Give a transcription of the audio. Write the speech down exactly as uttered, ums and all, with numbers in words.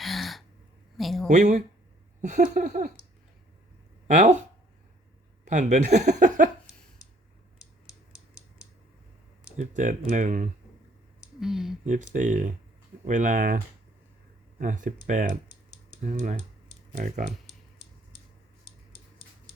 ไม่รู้ อุ้ยอุ้ย เอ้า ผ่านไป ยี่สิบเจ็ดหนึ่ง อืม ยี่สิบสี่เวลา อ่ะสิบแปดไม่เป็นไรไปก่อน